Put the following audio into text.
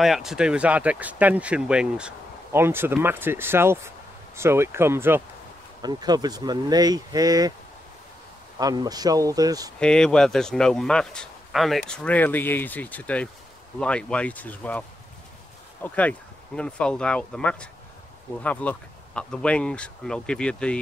I had to do is add extension wings onto the mat itself, so it comes up and covers my knee here and my shoulders here where there's no mat, and it's really easy to do, lightweight as well. Okay, I'm going to fold out the mat. We'll have a look at the wings and I'll give you the